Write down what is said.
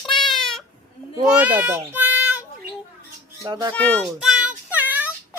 কই দাদা? দাদা কই?